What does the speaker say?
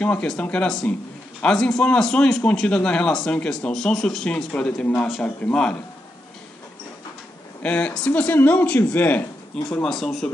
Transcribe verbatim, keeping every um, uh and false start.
Uma questão que era assim: as informações contidas na relação em questão são suficientes para determinar a chave primária? É, se você não tiver informação sobre